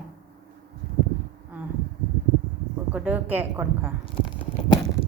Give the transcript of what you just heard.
เบิ่งก่อนเด้อ แกะก่อนค่ะ